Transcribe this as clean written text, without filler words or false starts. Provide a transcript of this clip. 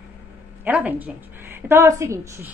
Ela vende, gente. Então é o seguinte,